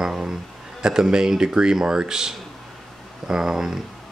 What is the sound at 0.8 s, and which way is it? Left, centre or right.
Speech, centre.